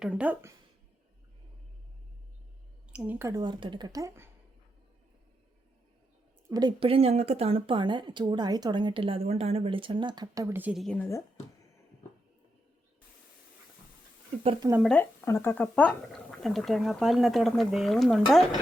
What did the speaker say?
ഉണ്ട്. ഇനി കടുവറുത്തെടുക്കട്ടെ. ഇവിടെ ഇപ്പോഴും ഞങ്ങൾക്ക് തണുപ്പാണ്, ചൂടായി തുടങ്ങിയിട്ടില്ല. അതുകൊണ്ടാണ് വെളിച്ചെണ്ണ കട്ട പിടിച്ചിരിക്കുന്നത്. ഇപ്പുറത്ത് നമ്മുടെ ഉണക്കക്കപ്പ എന്റെ തേങ്ങാപ്പാലിനകത്ത് കിടന്ന് വേവുന്നുണ്ട്.